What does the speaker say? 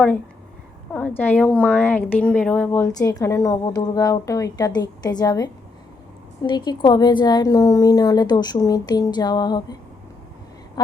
আর যাই হোক, মা একদিন বেরোবে বলছে, এখানে নবদুর্গা ওঠে, ওইটা দেখতে যাবে। দেখি কবে যায়, নবমী নাহলে দশমীর দিন যাওয়া হবে।